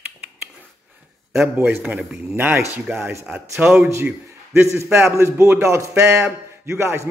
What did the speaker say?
That boy's gonna be nice, you guys. I told you. This is Fabulous Bulldogs Fab. You guys.